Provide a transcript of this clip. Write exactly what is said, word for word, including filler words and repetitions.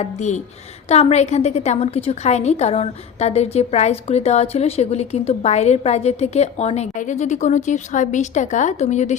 দিয়েই। তো আমরা এখান থেকে তেমন কিছু খাইনি, কারণ তাদের যে প্রাইসগুলি দেওয়া ছিল সেগুলি কিন্তু বাইরের প্রাইজের থেকে অনেক। বাইরে যদি কোনো চিপস হয় বিশ টাকা, তুমি যদি